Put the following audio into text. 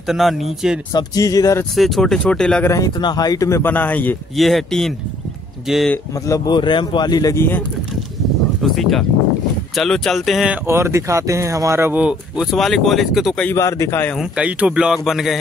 इतना नीचे सब चीज इधर से छोटे छोटे लग रहे हैं, इतना हाइट में बना है ये। ये है टीन, ये मतलब वो रैंप वाली लगी है उसी का। चलो चलते हैं और दिखाते हैं हमारा वो उस वाले कॉलेज के तो कई बार दिखाए हूँ, कई ठो ब्लॉग बन गए।